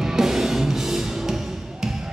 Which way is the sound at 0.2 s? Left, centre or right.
Centre.